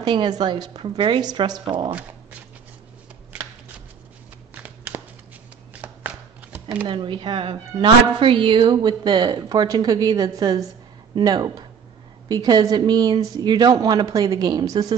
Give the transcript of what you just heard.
Thing is like very stressful. And then we have not for you with the fortune cookie that says nope, because it means you don't want to play the games. This